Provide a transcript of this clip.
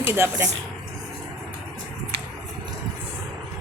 કીધું આપણે.